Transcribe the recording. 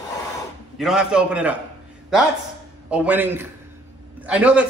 You don't have to open it up. That's a winning, I know that